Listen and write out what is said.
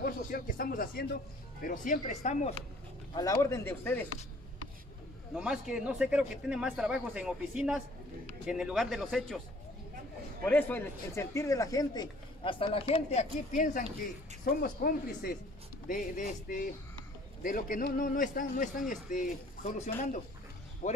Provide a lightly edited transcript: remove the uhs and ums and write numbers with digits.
Social que estamos haciendo, pero siempre estamos a la orden de ustedes. No más que no sé, creo que tiene más trabajos en oficinas que en el lugar de los hechos. Por eso el sentir de la gente, hasta la gente aquí piensan que somos cómplices de lo que no están solucionando. Por